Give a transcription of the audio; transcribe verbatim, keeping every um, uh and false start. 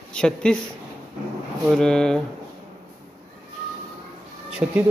छत्तीस और छत्तीस।